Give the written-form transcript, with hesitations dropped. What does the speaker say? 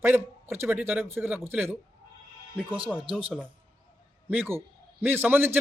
పైన ఖర్చు పెట్టి ఫిగర్ నాకు గుర్తులేదు. మీకోసం హజ్ హౌస్లా మీకు మీ సంబంధించిన.